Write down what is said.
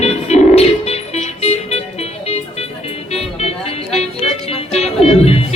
ಗಿರಾಕಿ ಬರ್ತಾರಲ್ಲ.